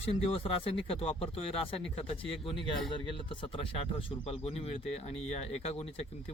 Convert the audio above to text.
दिवसेंदिवस रासायनिक खत वापरतोय. रासायनिक खताची एक गोणी घ्यायला जर गेलं तर 1700-1800 रुपयाला गोणी मिळते आणि या एका गोणीच्या किमती.